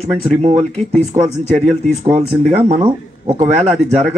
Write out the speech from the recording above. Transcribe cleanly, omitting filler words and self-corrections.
రిమూవల్కి తీసుకోవాల్సిన చర్యలు తీసుకోవాల్సిందిగా మనం ఒకవేళ అది జరగ.